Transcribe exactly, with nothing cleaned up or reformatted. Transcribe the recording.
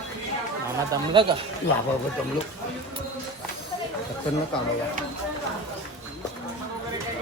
मामा दमला का? बाबा, दमलो. खतरनाक काम आहे यार.